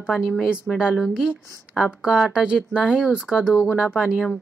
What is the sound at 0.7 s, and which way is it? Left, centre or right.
Speech, centre.